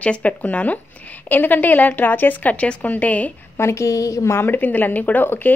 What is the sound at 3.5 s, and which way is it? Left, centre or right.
Speech, left.